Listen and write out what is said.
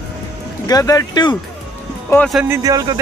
गदर 2 और सन्नी देओल को।